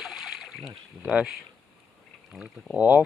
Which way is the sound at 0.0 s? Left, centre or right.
Centre.